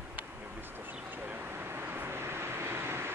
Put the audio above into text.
Még biztosítsa.